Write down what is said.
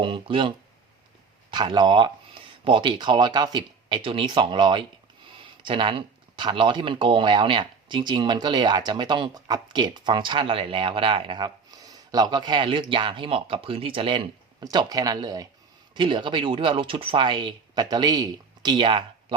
งเรื่อง ฐานล้อ ปกติเขา190ไอ้ตัวนี้200ฉะนั้นฐานล้อที่มันโกงแล้วเนี่ย จริง ๆ มันก็เลยอาจจะไม่ต้องอัปเกรดฟังก์ชันอะไรแล้วก็ได้นะครับ เราก็แค่เลือกยางให้เหมาะกับพื้นที่จะเล่น มันจบแค่นั้นเลย ที่เหลือก็ไปดูที่ว่ารถชุดไฟ แบตเตอรี่ เกียร์เรา